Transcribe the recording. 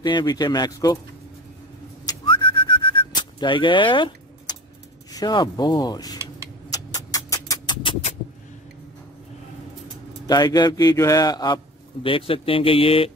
हैं पीछे मैक्स को। टाइगर शाबाश। टाइगर की जो है आप देख सकते हैं कि ये।